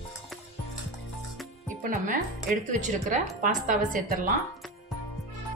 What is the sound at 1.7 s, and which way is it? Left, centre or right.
Speech, right.